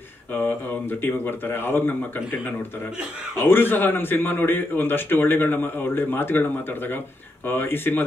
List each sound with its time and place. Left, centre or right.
0.3 s a sound: left
1.0 s a man's voice: left
3.3 s a man's voice: left